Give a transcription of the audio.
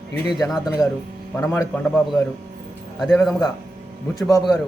ED Janardhan గారు, వనమాడి కొండబాబు గారు, అదేవిధంగా బుచ్చిబాబు గారు.